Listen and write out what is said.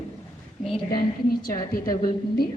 మీరు దానికి మీ ఛాతీ తగులుతుంది.